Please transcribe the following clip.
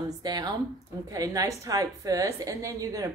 Down, okay, nice tight fist, and then you're gonna